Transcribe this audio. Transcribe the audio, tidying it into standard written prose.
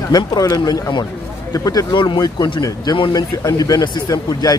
Même problème la ñu amoon, te peut-être loolu mooy continuer. Jëmoon nañ fi andi benn système pour jaay.